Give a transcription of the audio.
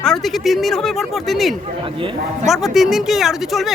আরতি কি 3 দিন হবে? পরপর 3 দিন, পরপর 3 দিন কি আরতি চলবে?